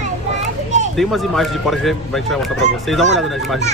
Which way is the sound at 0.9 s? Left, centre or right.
Centre.